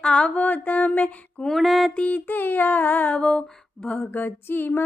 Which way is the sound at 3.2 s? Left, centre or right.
Left.